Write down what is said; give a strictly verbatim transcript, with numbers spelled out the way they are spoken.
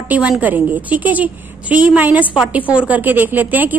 One करेंगे, ठीक है जी। Three minus forty four करके देख लेते हैं कि।